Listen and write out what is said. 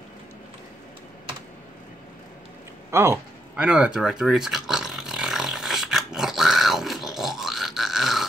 Oh, I know that directory. It's.